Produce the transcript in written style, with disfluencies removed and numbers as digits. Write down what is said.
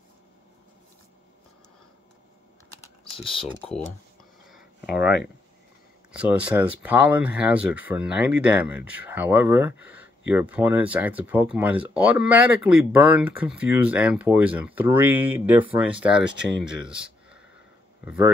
This is so cool. All right. So it says Pollen Hazard for 90 damage. However, your opponent's active Pokemon is automatically burned, confused, and poisoned. 3 different status changes. Very